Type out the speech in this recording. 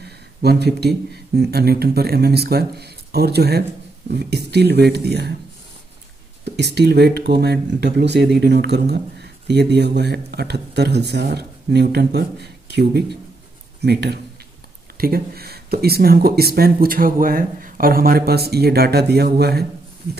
150 Newton पर mm square, और जो है स्टील वेट दिया है। तो स्टील वेट को मैं W से यदि डिनोट करूंगा तो ये दिया हुआ है 78,000 न्यूटन पर क्यूबिक मीटर। ठीक है, तो इसमें हमको स्पैन पूछा हुआ है और हमारे पास ये डाटा दिया हुआ है।